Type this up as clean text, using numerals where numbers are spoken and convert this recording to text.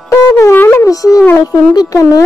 தேவையான விஷயங்களை சிந்திக்க.